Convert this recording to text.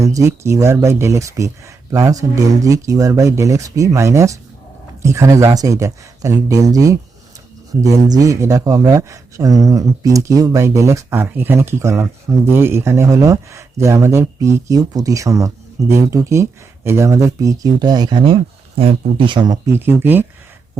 G Q R by del x P plus del G Q R by del x P minus এখানে যা আছে এইটা। তাহলে del জি এটাকে আমরা P Q by del x R। এখানে কি করলাম যে এখানে হলো যে আমাদের পি কিউ প্রতিসম, যেহেতু কি এই যে আমাদের পি কিউটা এখানে প্রতিসম, পি কিউ কি?